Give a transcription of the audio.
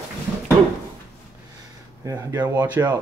Oh, yeah, you got to watch out.